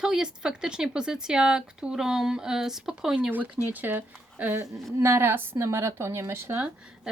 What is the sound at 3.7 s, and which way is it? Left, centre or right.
Speech, right.